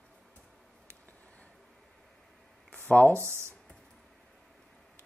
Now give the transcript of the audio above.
False.